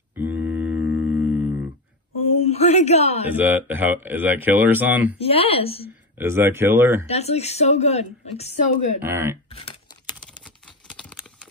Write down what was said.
Ooh. Oh my god. Is that killer, son? Yes. Is that killer? That's like so good. Like so good. All right.